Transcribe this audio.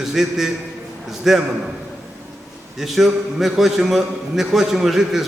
Жити з демоном. Якщо ми не хочемо жити з